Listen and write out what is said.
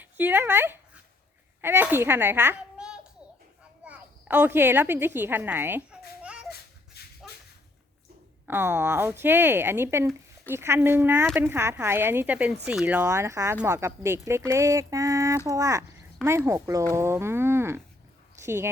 ขี่ได้ไหม ให้แม่ขี่คันไหนคะ โอเค แล้วปินจะขี่คันไหน อ๋อ โอเค อันนี้เป็นอีกคันนึงนะ เป็นขาไถ อันนี้จะเป็นสี่ล้อนะคะ เหมาะกับเด็กเล็กๆนะ เพราะว่าไม่หกล้ม ขี่